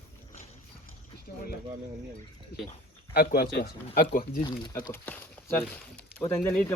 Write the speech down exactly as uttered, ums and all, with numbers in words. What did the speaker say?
Aqua aqua aqua. জি জি। Aqua sir, ও তাই।